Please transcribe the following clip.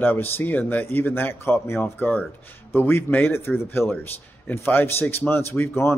I was seeing that even that caught me off guard. But we've made it through the pillars. In 5-6 months, we've gone